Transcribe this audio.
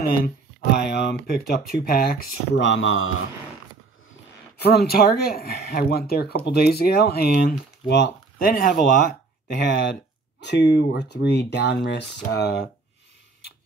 And I picked up two packs from Target. I went there a couple days ago, and, well, they didn't have a lot. They had 2 or 3 Donruss.